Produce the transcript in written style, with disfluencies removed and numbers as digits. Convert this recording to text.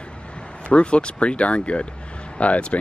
The roof looks pretty darn good. It's been